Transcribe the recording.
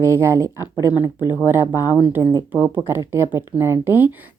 వేగాలి, అప్పుడే మనకు పులిహోర బాగుంటుంది. పోపు కరెక్ట్గా పెట్టుకున్నారంటే.